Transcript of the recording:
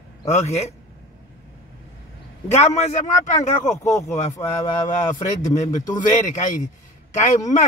Okay. Nga mwenze mwapangako koko ba Fred M'membe, tumvere kaili. Kai muma.